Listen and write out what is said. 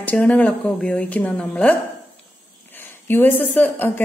പാറ്റേണുകളൊക്കെ ഉപയോഗിക്കുന്നത് നമ്മൾ USS ഒക്കെ.